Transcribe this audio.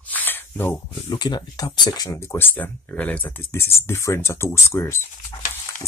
Now, looking at the top section of the question, realize that this is difference of two squares.